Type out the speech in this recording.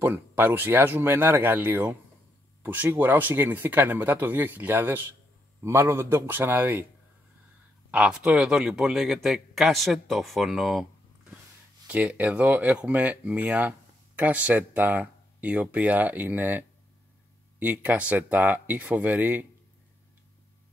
Λοιπόν, παρουσιάζουμε ένα εργαλείο που σίγουρα όσοι γεννηθήκανε μετά το 2000 μάλλον δεν το έχουν ξαναδεί. Αυτό εδώ λοιπόν λέγεται κασετόφωνο και εδώ έχουμε μία κασέτα η οποία είναι η κασέτα, η φοβερή.